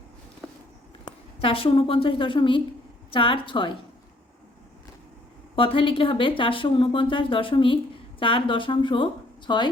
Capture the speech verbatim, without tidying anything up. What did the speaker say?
চারশো উনপঞ্চাশ দশমিক চার ছয়। কথায় লিখলে হবে চারশো উনপঞ্চাশ দশমিক চার দশাংশ ছয়।